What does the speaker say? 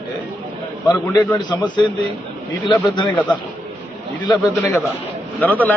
మనకు ఉండేటువంటి సమస్య ఏంది? నీటి లభ్యతనే కదా, నీటి లభ్యతనే కదా. తర్వాత.